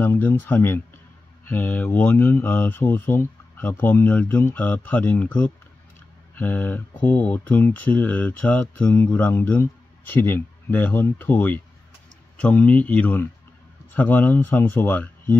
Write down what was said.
등 3인, 원윤 소송 법렬 등 8인 급, 고 등칠자 등구랑 등 7인, 내헌 토의, 정미 1훈, 사관원 상소왈.